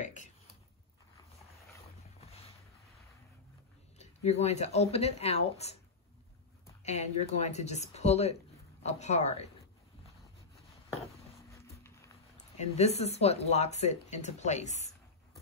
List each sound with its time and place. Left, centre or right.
0.0 s a sound: left
4.0 s speech: left
6.8 s speech: left
11.7 s horse: centre
12.5 s speech: left